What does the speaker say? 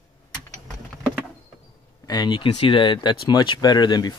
And you can see that that's much better than before.